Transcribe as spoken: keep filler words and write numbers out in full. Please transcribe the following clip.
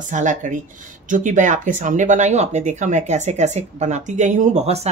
मसाला कढ़ी, जो कि मैं आपके सामने बनाई हूँ। आपने देखा मैं कैसे कैसे बनाती गई हूँ। बहुत सारे।